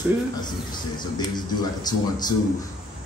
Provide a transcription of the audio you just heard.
I see what you're saying. So they just do like a 2-on-2.